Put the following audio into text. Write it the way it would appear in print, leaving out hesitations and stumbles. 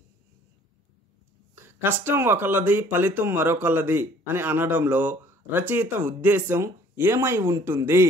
కష్టం ఒకళ్ళది, ఫలితం మరొకళ్ళది అని అనడంలో రచయిత ఉద్దేశం ఏమై ఉంటుంది?